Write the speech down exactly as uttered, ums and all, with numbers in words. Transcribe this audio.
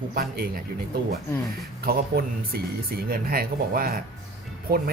ผู้ปั้นเองอ่ะอยู่ในตู้อ่ะ อืม เขาก็พ่นสีสีเงินให้เขาบอกว่า พ่นไหม